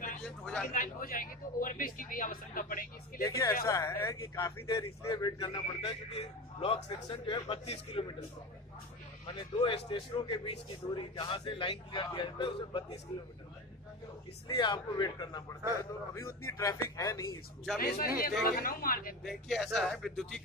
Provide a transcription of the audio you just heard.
हो जाएगी तो ओवरब्रिज की भी आवश्यकता पड़ेगी। इसके लिए देखिए, ऐसा है कि काफी देर इसलिए वेट करना पड़ता है क्योंकि ब्लॉक सेक्शन जो है 32 किलोमीटर का, माने दो स्टेशनों के बीच की दूरी जहां से लाइन क्लियर दिया जाता है उसे 32 किलोमीटर है, इसलिए आपको वेट करना पड़ता है। तो अभी उतनी ट्रैफिक है नहीं इसको। जब इसमें देखिए ऐसा है, विद्युतीकरण।